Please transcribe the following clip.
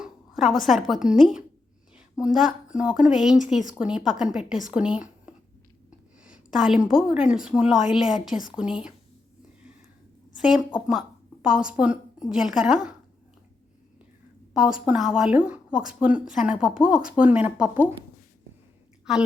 రవ్వ సరిపోతుంది. ముందా నూకను వేయించి తీసుకుని పక్కన పెట్టేసుకుని తాలింపు 2 స్పూన్లు ఆయిల్ యాడ్ చేసుకుని సేమ్ ఉప్మా పావు స్పూన్ జీలకర్ర, పావు స్పూన్ ఆవాలు, 1 స్పూన్ శనగపప్పు, 1 స్పూన్ మినప్పప్పు, అల్లం.